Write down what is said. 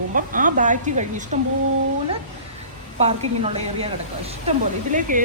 പോകുമ്പം ആ ബാക്ക് കഴിഞ്ഞ് ഇഷ്ടംപോലെ പാർക്കിങ്ങിനുള്ള ഏരിയ കിടക്കുക, ഇഷ്ടംപോലെ. ഇതിലേക്ക്.